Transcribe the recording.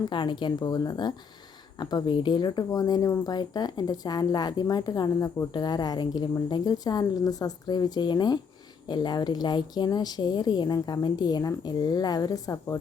കാണിക്കാൻ പോകുന്നത്. അപ്പോൾ വീഡിയോയിലോട്ട് പോകുന്നതിന് മുമ്പായിട്ട് എന്റെ ചാനൽ ആദ്യമായിട്ട് കാണുന്ന കൂട്ടുകാരാരെങ്കിലും ഉണ്ടെങ്കിൽ ചാനലൊന്ന് സബ്സ്ക്രൈബ് ചെയ്യണേ. എല്ലാവരും ലൈക്ക് ചെയ്യണം, ഷെയർ ചെയ്യണം, കമൻറ്റ് ചെയ്യണം, എല്ലാവരും സപ്പോർട്ട്.